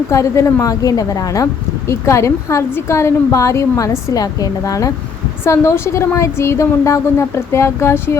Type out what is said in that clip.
കരുതലുമാകേണ്ടവരാണ്. ഇക്കാര്യം ഹർജിക്കാരനും ഭാര്യയും മനസ്സിലാക്കേണ്ടതാണ്. സന്തോഷകരമായ ജീവിതമുണ്ടാകുന്ന പ്രത്യാശയോ.